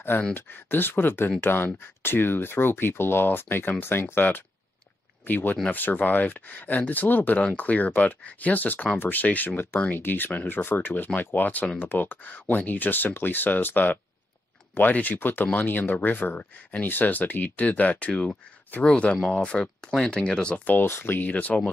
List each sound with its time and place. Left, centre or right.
0.3 s speech: left; by 20.5 s centre
20.5 s speech: left
20.8 s speech: left
21.3 s speech: left